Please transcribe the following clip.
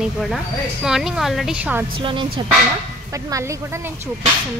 కూడా morning already షార్ట్స్లో నేను చెప్పిన, బట్ మళ్ళీ కూడా నేను చూపిస్తున్నా.